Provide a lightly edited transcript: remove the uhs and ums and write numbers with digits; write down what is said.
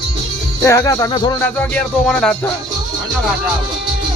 એ હગા, તમે થોડું નાચવા ગયા તો મને નાચતા.